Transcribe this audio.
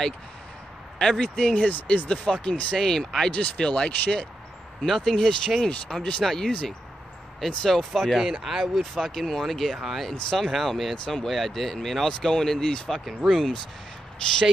Like, everything is the fucking same. I just feel like shit. Nothing has changed. I'm just not using. And so fucking, I would fucking want to get high. And somehow, man, some way I didn't, man. I was going in these fucking rooms, shaking.